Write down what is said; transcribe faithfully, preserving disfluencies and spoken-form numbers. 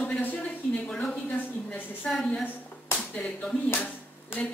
Operaciones ginecológicas innecesarias, histerectomías,